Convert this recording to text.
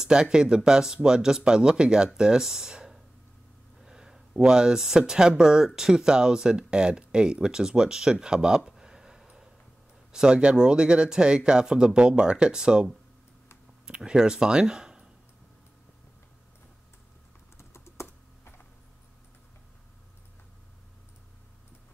Decade, the best one, just by looking at this, was September 2008, which is what should come up. So again, we're only going to take from the bull market, so here's fine.